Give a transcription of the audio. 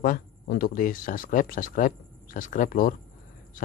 Untuk di subscribe, subscribe, subscribe lur.